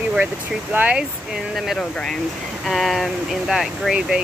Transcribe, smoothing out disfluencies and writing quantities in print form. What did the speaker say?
Where the truth lies, in the middle ground, in that grey.